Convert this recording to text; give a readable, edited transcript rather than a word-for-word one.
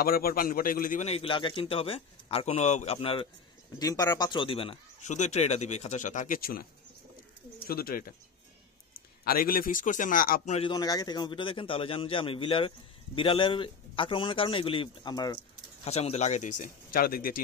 খাবারের পর পানির বটে এগুলি দিবে না, এগুলো আগে কিনতে হবে। আর কোনো আপনার ডিম পাড়ার পাত্রও দিবে না, শুধু ট্রেটা দিবে খাঁচার সাথে, আর কিচ্ছু না, শুধু ট্রেটা। আর এগুলি ফিক্স করছি আমরা, আপনারা যদি অনেক আগে থেকে আমার ভিডিও দেখেন তাহলে জানেন যে আমি বিড়ালের আক্রমণের কারণে এগুলি আমার খাঁচার মধ্যে লাগাইতে হয়েছে, চারিদিক দিয়ে।